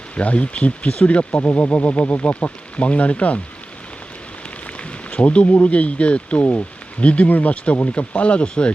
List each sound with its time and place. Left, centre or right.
0.2 s speech: left
4.6 s speech: left
7.5 s speech: left